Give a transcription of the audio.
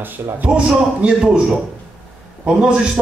Dużo, niedużo. Pomnożyć to.